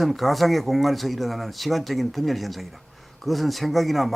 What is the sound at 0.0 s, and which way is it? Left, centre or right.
Speech, centre.